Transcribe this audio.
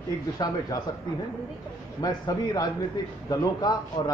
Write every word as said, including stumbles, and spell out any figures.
एक दिशा में जा सकती हैं। मैं सभी राजनीतिक दलों का और।